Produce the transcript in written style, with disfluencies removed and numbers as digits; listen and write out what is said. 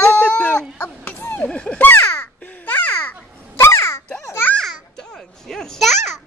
Look at them. Dogs, yes.